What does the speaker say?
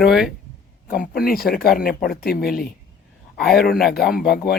Company સરકારને પડતી મેલી. આયરોના ગામ ભાગવાની.